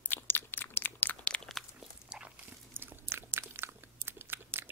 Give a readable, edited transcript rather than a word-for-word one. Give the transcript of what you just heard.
(no speech)